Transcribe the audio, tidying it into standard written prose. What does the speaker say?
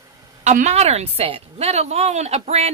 A modern set, let alone a brand